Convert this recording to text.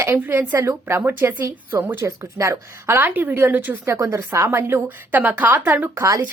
ఇన్ఫ్లుయెన్సర్లు ప్రమోట్ చేసి సొమ్ము చేసుకుంటున్నారు. అలాంటి వీడియోలను చూసిన కొందరు సామాన్యులు తమ ఖాతాలను ఖాళీ.